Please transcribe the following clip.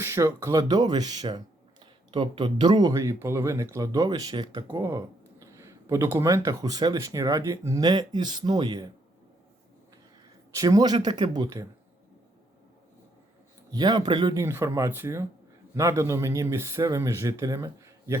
Що кладовища, тобто другої половини кладовища як такого, по документах у селищній раді не існує. Чи може таке бути? Я оприлюдню інформацію, надану мені місцевими жителями.